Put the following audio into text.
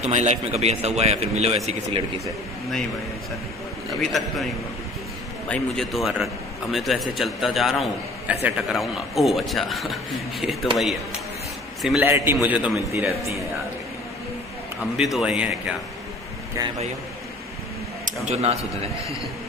तुम्हारी लाइफ में कभी ऐसा हुआ है या फिर मिले हो ऐसी किसी लड़की से? नहीं भाई, ऐसा नहीं हुआ, अभी तक तो नहीं हुआ। भाई मुझे तो हमें तो ऐसे चलता जा रहा हूँ, ऐसे टकराऊंगा, ओह अच्छा ये तो वही है, सिमिलैरिटी मुझे तो मिलती रहती है यार। हम भी तो वही हैं, क्या क्या है भाई हम जो ना सुधरे।